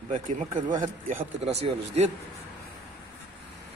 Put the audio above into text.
باكي مكة الواحد يحط glaciol جديد.